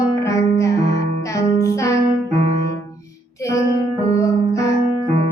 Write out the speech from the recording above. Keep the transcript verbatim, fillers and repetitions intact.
ประกาศกันสักหน่อย ถึงพวกกะผม